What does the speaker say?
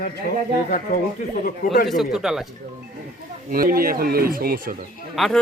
29 শতক টোটাল আছে। মানে নিয়ে এখন এই সমস্যাটা। 18।